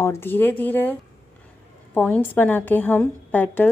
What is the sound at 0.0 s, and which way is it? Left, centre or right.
Speech, centre.